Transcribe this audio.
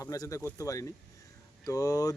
ভাবনা চিন্তা করতে পারিনি। তো।